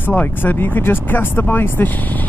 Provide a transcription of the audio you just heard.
Likes, and you can just customize the